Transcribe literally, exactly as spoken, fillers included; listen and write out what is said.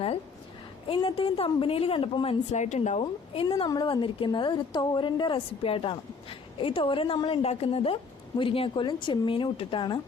ഇന്നത്തെയും തമ്പനിയിൽ കണ്ടപ്പോൾ മനസ്സിലായിട്ടുണ്ടാവും, ഇന്ന് നമ്മൾ വന്നിരിക്കുന്നത് ഒരു തോരന്റെ റെസിപ്പി ആയിട്ടാണ്. ഈ തോരൻ നമ്മൾ ഉണ്ടാക്കുന്നത് മുരിങ്ങാക്കോലും ചെമ്മീനും ഇട്ടിട്ടാണ്.